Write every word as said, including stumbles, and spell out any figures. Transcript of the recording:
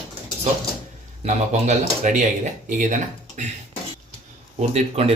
So ನಮ್ಮ ಪೊಂಗಲ್ ರೆಡಿಯಾಗಿದೆ. ಈಗ ಇದನ್ನು ಹುರಿದಿಟ್ಕೊಂಡಿರೋ.